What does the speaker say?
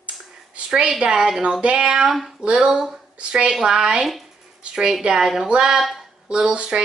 Straight diagonal down, little straight line, straight diagonal up, little straight.